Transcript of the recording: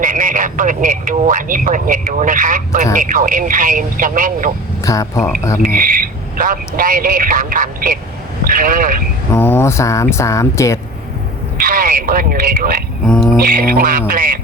แม่ก็เปิดเน็ตดู อันนี้เปิดเน็ตดูนะคะ เปิดเน็ตของเอ็มไทยจะแม่นลูก ครับพ่อครับแม่ ก็ได้เลข337 อ๋อ337 ใช่เบิ้ลเลยด้วย อ๋อ มาแปลก